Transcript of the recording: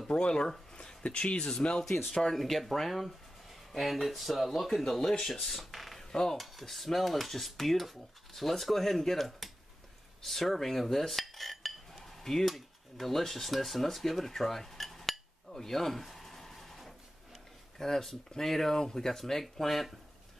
Broiler. The cheese is melting and starting to get brown, and it's looking delicious. Oh, the smell is just beautiful. So let's go ahead and get a serving of this beauty and deliciousness, and let's give it a try. Oh, yum. Gotta have some tomato. We got some eggplant.